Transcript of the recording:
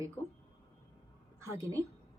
ಬೇಕು. ಹಾಗೆಯೇ.